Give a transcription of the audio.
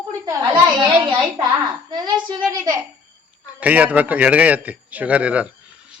ಅಲ್ಲ, ಹೇಗೆ ಆಯ್ತಾ? ನನ್ನ ಶುಗರ್ ಇದೆ. ಕೈ ಹತ್ಬೇಕು, ಎಡಗೈ ಹತ್ತಿ, ಶುಗರ್ ಇರೋರು.